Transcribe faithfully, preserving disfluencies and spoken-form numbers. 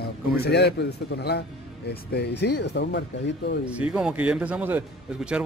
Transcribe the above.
Comisaría de, pues, este Tonalá. Este, y sí, está un mercadito y... Sí, como que ya empezamos a escuchar.